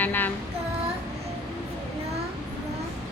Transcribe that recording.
નામ. ક ન મ.